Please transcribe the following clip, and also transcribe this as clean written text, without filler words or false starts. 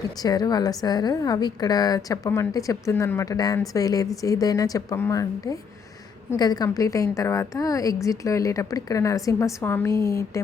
ఇచ్చారు వాళ్ళ సార్. అవి ఇక్కడ చెప్పమంటే చెప్తుందనమాట, డ్యాన్స్ వేయలేదు ఏదైనా చెప్పమ్మా అంటే. ఇంకా అది కంప్లీట్ అయిన తర్వాత ఎగ్జిట్లో వెళ్ళేటప్పుడు ఇక్కడ నరసింహస్వామి.